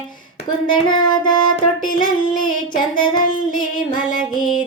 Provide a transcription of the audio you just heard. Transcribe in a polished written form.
ಕುಂದಣದ ತೊಟ್ಟಿಲಲ್ಲಿ ಚಂದದಲ್ಲಿ ಮಲಗಿ.